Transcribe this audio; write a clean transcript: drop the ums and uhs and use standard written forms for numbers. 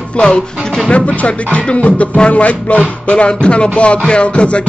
Flow. You can never try to get them with the fine like blow, but I'm kinda bogged down cause I